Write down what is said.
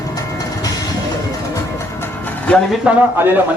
या निमित्तानं आलेल्या.